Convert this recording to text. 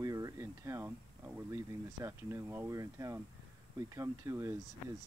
We were in town, we're leaving this afternoon. While we were in town, we come to his